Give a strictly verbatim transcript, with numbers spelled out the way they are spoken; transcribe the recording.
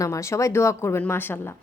আমার, সবাই দোয়া করবেন মাশাল্লাহ।